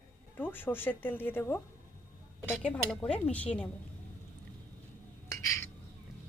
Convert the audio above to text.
একটু সর্ষের তেল দিয়ে দেব। এটাকে ভালো করে মিশিয়ে নেব।